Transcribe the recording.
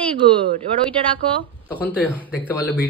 Good. এবার ওইটা রাখো। তখন তো দেখতে পারলে।